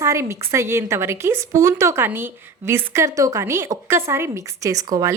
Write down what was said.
Mix అయ్యేంత వరకు స్పూన్తో కానీ విస్కర్తో కానీ ఒక్కసారి మిక్స్ చేసుకోవాలి.